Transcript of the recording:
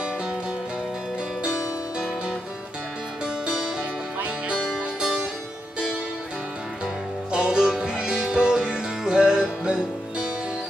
All the people you have met.